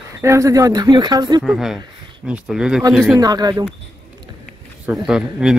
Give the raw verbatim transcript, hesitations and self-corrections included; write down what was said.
Evo sad je on dobio kaznu. Ništa, ljudi. Odnosno nagradu. Super, vidim.